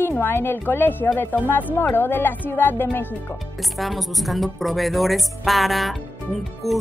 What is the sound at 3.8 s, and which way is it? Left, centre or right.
A woman's voice, centre.